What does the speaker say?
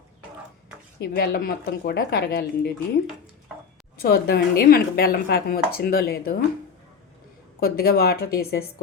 ఈ బెల్లం మొత్తం కూడా కరగాలండి. ఇది చూద్దామండి మనకు బెల్లం పాకం వచ్చిందో లేదో. కొద్దిగా వాటర్.